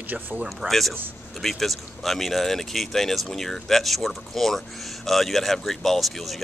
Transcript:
Jeff Fuller in practice? Physical. To be physical. I mean, and the key thing is when you're that short of a corner, you got to have great ball skills. You